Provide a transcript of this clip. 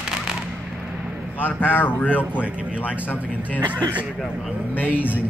A lot of power real quick. If you like something intense, that's amazing.